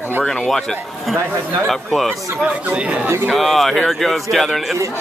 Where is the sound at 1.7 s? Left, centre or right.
Centre.